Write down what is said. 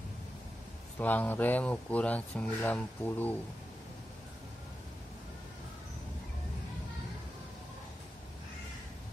Selang rem ukuran 90.